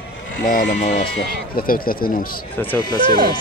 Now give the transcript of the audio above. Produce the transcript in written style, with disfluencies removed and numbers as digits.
لا لا ما واصلش، 33 ونص. 33 ونص.